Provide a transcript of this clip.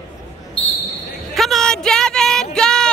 Come on, Devin, go!